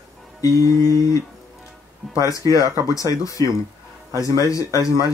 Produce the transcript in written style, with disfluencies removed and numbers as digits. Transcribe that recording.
E parece que acabou de sair do filme. As imagens.